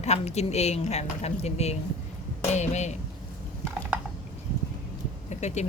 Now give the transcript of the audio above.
ทำกินเองค่ะเราทำกินเอง ไม่ แล้วก็จะ